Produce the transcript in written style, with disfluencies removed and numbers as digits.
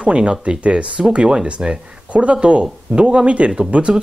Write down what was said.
本になっていて、すごく弱いんですね。これだと動画見ているとブツブツ。